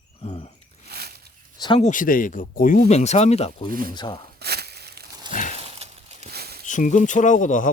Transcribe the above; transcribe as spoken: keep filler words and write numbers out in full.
음. 삼국시대의 그 고유명사입니다. 고유명사. 순금초라고도 하고.